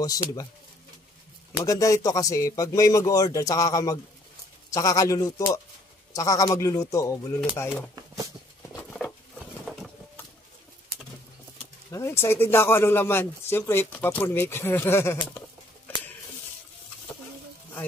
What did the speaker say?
Negosyo, di ba? Maganda ito kasi pag may mag-order, tsaka ka luluto. Tsaka ka magluluto. O, bulol na tayo. Ay, excited na ako anong laman. Siyempre, popcorn maker.